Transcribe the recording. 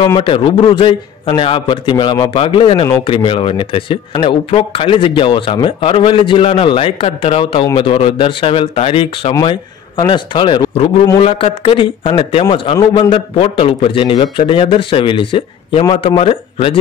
માટે રૂબરૂ જઈ અને આ ભરતી મેળામાં ભાગ લઈ અને નોકરી મેળવવાની થશે. અને ઉપરોક્ત ખાલી જગ્યાઓ સામે અરવલ્લી જિલ્લાના લાયકાત ધરાવતા ઉમેદવારોએ દર્શાવેલ તારીખ, સમય અને સ્થળે રૂબરૂ મુલાકાત કરી અને તેમજ અનુબંધન પોર્ટલ ઉપર જેની વેબસાઇટ અહીંયા દર્શાવેલી છે એમાં તમારે.